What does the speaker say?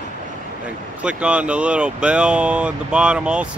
And click on the little bell at the bottom also.